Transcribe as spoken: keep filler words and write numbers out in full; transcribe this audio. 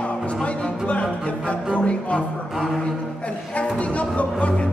Was mighty glad to get that worry off her mind, and hefting up the bucket.